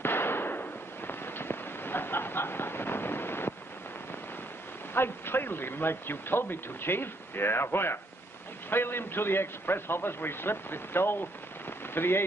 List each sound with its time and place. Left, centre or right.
0.0 s firecracker: left
4.9 s a man's voice: left